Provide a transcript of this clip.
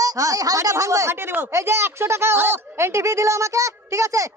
এই হালটা ভাঙবে। ফাটিয়ে দিব। এই যে 100 টাকা ও এন্ট্রি ফি দিল আমাকে, ঠিক আছে?